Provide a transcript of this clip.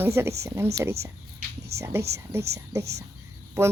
দেখিছা, নামিছা, দেখিছা, দেখিছা, দেখিছা, দেখিছা, দেখিছা।